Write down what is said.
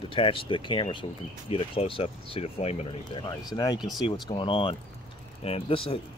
Detach the camera so we can get a close-up and see the flame underneath there. All right, so now you can see what's going on. And this